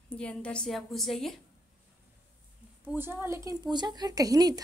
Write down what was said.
ये अंदर से आप घुस जाइए। पूजा, लेकिन पूजा घर कहीं नहीं था।